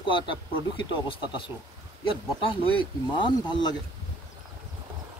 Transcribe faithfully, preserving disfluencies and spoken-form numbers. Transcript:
এটা প্ৰদূষিত অৱস্থাত আছোঁ। ইয়াত বতাহ লৈ ইমান ভাল লাগে।